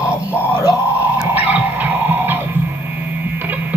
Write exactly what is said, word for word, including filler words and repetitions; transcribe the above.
Amarás.